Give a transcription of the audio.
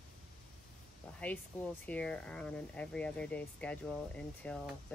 The high schools here are on an every other day schedule until the